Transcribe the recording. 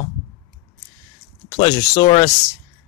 The Plesiosaurus.